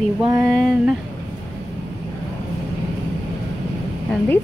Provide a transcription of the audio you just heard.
One. And these